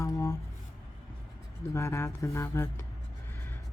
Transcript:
Dwa razy nawet.